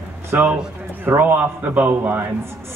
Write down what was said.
So throw off the bowlines.